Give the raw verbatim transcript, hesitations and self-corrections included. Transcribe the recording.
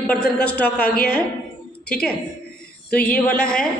बर्तन का स्टॉक आ गया है, ठीक है। तो ये वाला है।